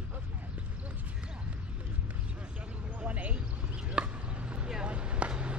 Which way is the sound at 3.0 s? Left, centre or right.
Right.